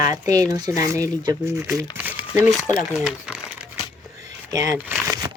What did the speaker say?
Dati, nung si Nanay Lydia bumibili. Namiss ko lang yan. Yan.